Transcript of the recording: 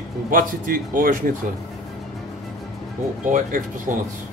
Ubaciti ove šniclere u ovaj ekspres lonac.